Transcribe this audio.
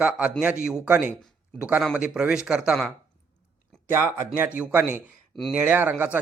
अज्ञात युवकाने दुकानामध्ये प्रवेश करताना त्या अज्ञात युवकाने निळ्या रंगाचा.